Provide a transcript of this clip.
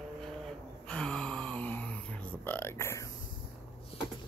Here's the bag.